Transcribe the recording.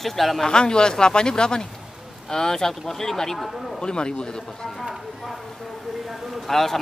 Akang jual es kelapa ini berapa nih? Satu porsi 5.000. Oh, 5.000 satu porsi. Kalau sama.